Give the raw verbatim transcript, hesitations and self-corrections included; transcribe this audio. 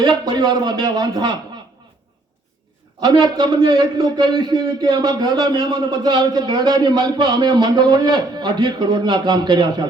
એક પરિવારમાં બે વાંધા. અમે તમને એટલું કહીએ છીએ કે આમાં ગરડા મહેમાનો બધા આવે છે. ગરડાની માલિકા અમે મંડળોએ અઢી કરોડના કામ કર્યા છે.